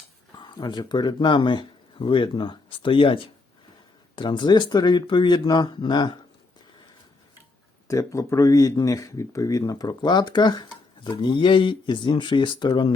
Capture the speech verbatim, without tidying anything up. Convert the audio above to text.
Отже, перед нами видно, стоять транзистори відповідно на теплопровідних відповідно прокладках з однієї і з іншої сторони.